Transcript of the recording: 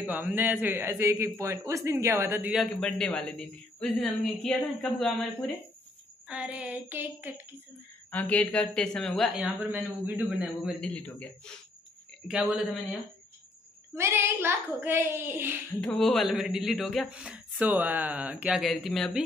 देखो हमने ऐसे ऐसे एक एक पॉइंट, उस दिन क्या हुआ था दिव्या के बर्थडे वाले दिन, उस दिन हमने किया था, कब हुआ हमारे पूरे, अरे केक कट के समय। हाँ केक काटते समय हुआ। यहाँ पर मैंने वो वीडियो बनाया, वो मेरे डिलीट हो गया। क्या बोला था मैंने यहाँ? मेरे 1 लाख हो गए। तो वो वाला मेरा डिलीट हो गया। सो क्या कह रही थी मैं अभी?